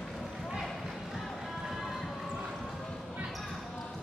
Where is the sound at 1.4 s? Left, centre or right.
Centre.